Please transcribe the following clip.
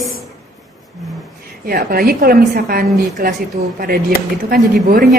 Ya, apalagi kalau misalkan di kelas itu pada diam gitu kan jadi boring ya.